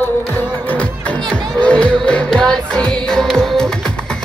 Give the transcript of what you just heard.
Твою вібрацію.